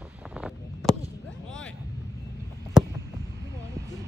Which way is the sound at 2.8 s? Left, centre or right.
Centre.